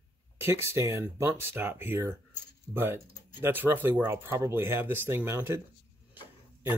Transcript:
kickstand bump stop here, but that's roughly where I'll probably have this thing mounted. And